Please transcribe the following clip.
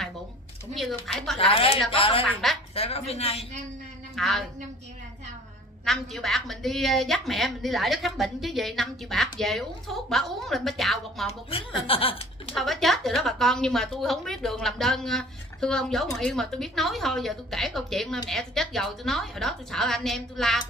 Bụng cũng như phải có là vậy là có công bằng đó. Sẽ có bên này. 5 triệu là sao? 5 triệu bạc mình đi dắt mẹ mình đi lại đó khám bệnh chứ gì. 5 triệu bạc về uống thuốc, bà uống lên bà chào một mồm một miếng lên thôi bà chết rồi đó bà con. Nhưng mà tôi không biết đường làm đơn thưa ông Võ Hoàng Yên, mà tôi biết nói thôi. Giờ tôi kể câu chuyện mẹ tôi chết rồi tôi nói hồi đó tôi sợ anh em tôi la.